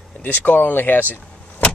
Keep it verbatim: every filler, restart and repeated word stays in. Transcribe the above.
And this car only has it.